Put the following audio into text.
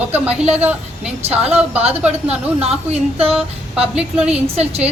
ఒక మహిళగా నేను చాలా బాధపడుతున్నాను. నాకు ఇంత పబ్లిక్లోని ఇన్సల్ట్.